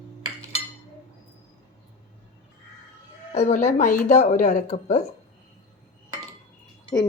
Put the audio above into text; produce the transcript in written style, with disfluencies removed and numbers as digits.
അതുപോലെ മൈദ ഒരു അരക്കപ്പ്.